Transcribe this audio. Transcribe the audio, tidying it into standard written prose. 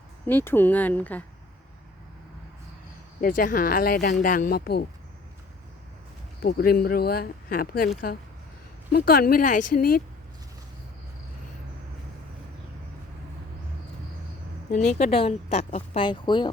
นี่ถุงเงินค่ะ เดี๋ยวจะหาอะไรด่างๆ มาปลูก ปลูกริมรั้วหาเพื่อนเขา เมื่อก่อนมีหลายชนิด อันนี้ก็เดินตักออกไป คุ้ยออก